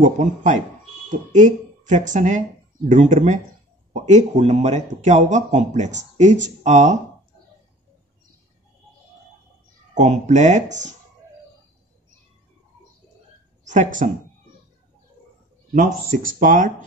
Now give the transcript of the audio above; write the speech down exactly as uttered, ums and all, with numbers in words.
Upon five. तो एक fraction है डिनोमिनेटर में और एक होल नंबर है, तो क्या होगा? Complex, is a complex fraction. Now six part.